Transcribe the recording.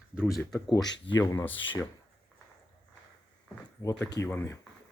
Друзі, також є у нас ще отакі вони.